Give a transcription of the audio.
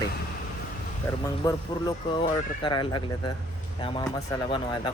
तर मग भरपूर लोक ऑर्डर करायला लागले, तर त्यामुळे मसाला बनवायला.